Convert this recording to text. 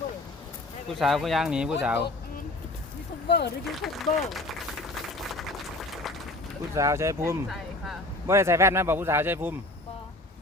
ผู้สาวก็ย่างหนีผู้สาว ยูทูบเบอร์หรือยูทูบเบอร์ ผู้สาวชัยภูมิ ใส่ค่ะ บ่ได้ใส่แว่นนะบอกผู้สาวชัยภูมิ บอ